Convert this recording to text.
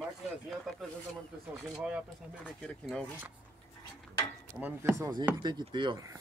Maquinazinha tá precisando da manutençãozinha, não vai olhar pra essas melequeiras aqui não, viu? A manutençãozinha que tem que ter, ó.